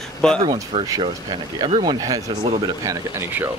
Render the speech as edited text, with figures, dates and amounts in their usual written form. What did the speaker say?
But everyone's first show is panicky. Everyone has a little bit of panic at any show.